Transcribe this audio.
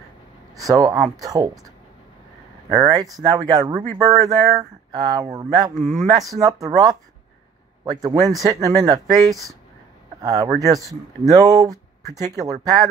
So I'm told. All right, so now we got a ruby burr in there. We're messing up the rough, like the wind's hitting them in the face. We're just no particular pattern.